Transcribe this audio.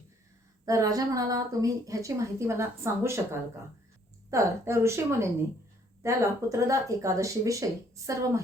तर राजा म्हणाला, तुम्ही ह्याची माहिती मला सांगू शकाल का? तर त्या ऋषीमुनींनी त्याला पुत्रदा एकादशीविषयी सर्व माहिती.